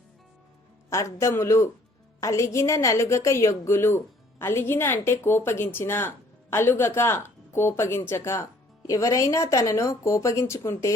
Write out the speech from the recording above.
అర్థములు: అలిగిన నలుగక యొగ్గులు. అలిగిన అంటే కోపగించిన, అలుగక కోపగించక. ఎవరైనా తనను కోపగించుకుంటే.